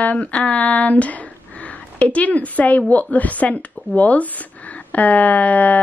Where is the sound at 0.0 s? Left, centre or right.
Left.